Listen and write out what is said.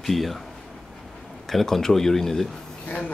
Pee, yeah. Cannot control urine, is it? Can.